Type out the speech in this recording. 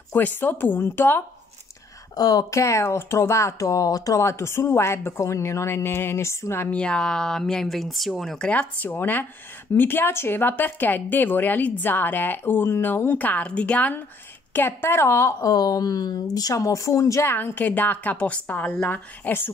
Questo punto che ho trovato sul web, non è nessuna mia invenzione o creazione. Mi piaceva perché devo realizzare un cardigan che però diciamo funge anche da capospalla e su.